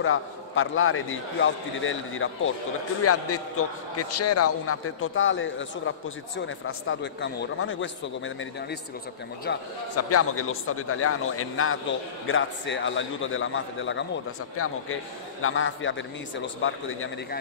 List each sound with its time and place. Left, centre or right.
0.0 s a man's voice: left